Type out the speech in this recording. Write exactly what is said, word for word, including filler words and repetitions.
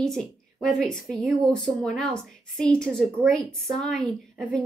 Whether it's for you or someone else, see it as a great sign of a